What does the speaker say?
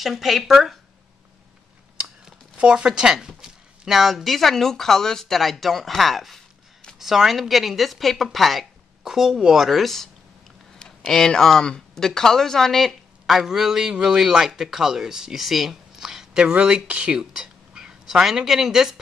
Paper, 4 for 10. Now these are new colors that I don't have. So I end up getting this paper pack, Cool Waters, and the colors on it, I really, really like the colors. You see, they're really cute. So I end up getting this.